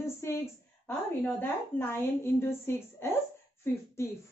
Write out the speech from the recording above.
6. We know that 9 into 6 is 54.